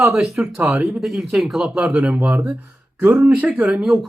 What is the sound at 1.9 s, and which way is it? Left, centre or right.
Speech, centre.